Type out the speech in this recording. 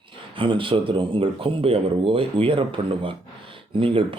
ஆமென், ஸ்தோத்திரம். உங்கள் கொம்பை அவர் உயர பண்ணுவார். நீங்கள்.